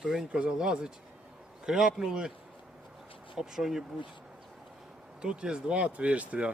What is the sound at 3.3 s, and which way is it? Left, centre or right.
Speech, centre.